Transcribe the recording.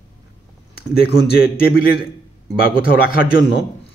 দেখুন যে টেবিলের বা কোথাও রাখার জন্য।